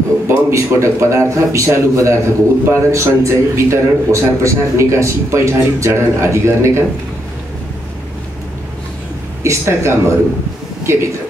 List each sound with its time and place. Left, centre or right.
0.3 s a man's voice: right
9.4 s a man's voice: right